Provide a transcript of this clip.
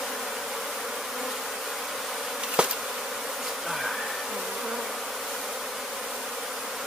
(no speech)